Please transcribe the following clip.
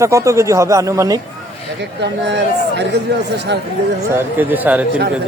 কত কেজি হবে আনুমানিক? এক একটা আপনার 4 কেজি আছে, 3.5 কেজি আছে। 4 KG, 3.5 KG.